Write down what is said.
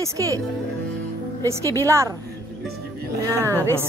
Rizky. Rizky Billar. Rizky Billar. Nah,